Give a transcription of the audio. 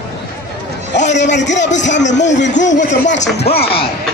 All right, everybody, get up. It's time to move and groove with the Marching Pride.